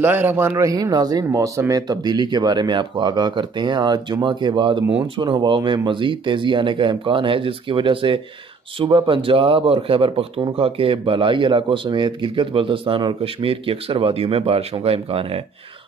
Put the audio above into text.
बिस्मिल्लाहिर्रहमानिर्रहीम। नाज़रीन, मौसम में तब्दीली के बारे में आपको आगाह करते हैं। आज जुमा के बाद मानसून हवाओं में मज़ीद तेज़ी आने का इम्कान है, जिसकी वजह से सूबा पंजाब और खैबर पख्तूनख्वा के बालाई इलाकों समेत गिलगित बल्तिस्तान और कश्मीर की अक्सर वादियों में बारिशों का इम्कान है।